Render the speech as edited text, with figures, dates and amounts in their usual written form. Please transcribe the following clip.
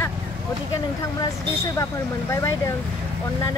गथिखे नोंथांमोना जुदि सोरबाफोर मोनबाय बायदों, अन्नानै।